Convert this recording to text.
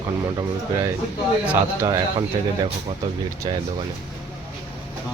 এখন মোটামুটি প্রায় 7টা, এখন থেকে দেখো কত ভিড় চায়ের দোকানে।